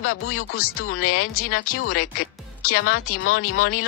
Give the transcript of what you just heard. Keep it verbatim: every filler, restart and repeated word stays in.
Büyüküstün e Engin Akyürek, chiamati Moni Moni.